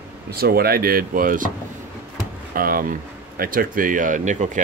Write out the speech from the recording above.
So what I did was I took the nickel